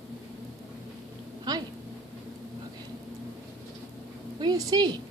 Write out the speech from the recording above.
Hi. Okay. What do you see?